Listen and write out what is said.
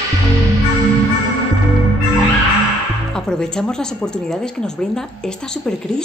Aprovechamos las oportunidades que nos brinda esta supercrisis.